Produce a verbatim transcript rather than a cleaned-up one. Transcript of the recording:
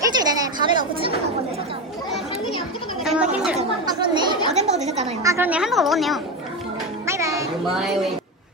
일주일 내내 밥에다 고추장 먹었는데 진짜. 너무 힘들어. 아, 그렇네. 어제 햄버거 드셨잖아요. 아, 그렇네. 햄버거 먹었네요. 바이바이.